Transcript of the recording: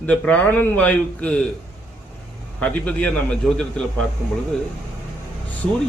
இந்த பிராணன் வாயுவுக்கு அதிபதியாக நம்ம ஜோதிடத்தில் பார்க்கும் பொழுது சூரிய.